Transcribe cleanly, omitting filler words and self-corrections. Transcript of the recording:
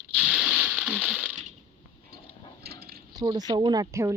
थोडंसं उन्हात ठेवलं.